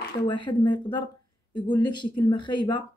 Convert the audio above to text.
حتى واحد ما يقدر يقول لك شي كلمة خايبة.